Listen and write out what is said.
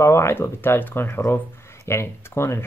1، وبالتالي تكون الحروف يعني تكون.